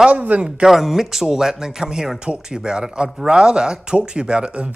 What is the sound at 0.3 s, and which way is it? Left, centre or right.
Speech, right.